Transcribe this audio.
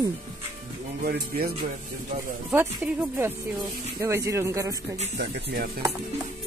Он говорит, без Б, без базара. 23 рубля всего. Давай зеленый горошек один. Так, это мята.